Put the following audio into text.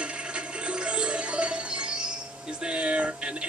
Is there an